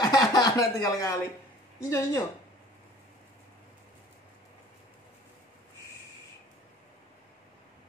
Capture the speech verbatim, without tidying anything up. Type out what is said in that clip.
Nek tinggal kali. Iya iya.